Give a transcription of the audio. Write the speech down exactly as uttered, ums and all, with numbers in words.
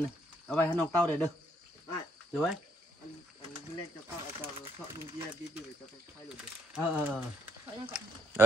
เอาไว้ให้น้องเต้าได้เด้อ เดี๋ยวไว้ อันอันแรกจะเข้าเอาเจ้าเสาะมึงเบียร์บีบีจะไปค่ายหลุด เออเออ เออ